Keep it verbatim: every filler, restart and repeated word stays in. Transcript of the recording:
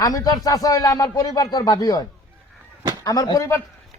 আমি তোর চাচা হইলে আমার পরিবার তোর ভাবি হয়, আমার পরিবার।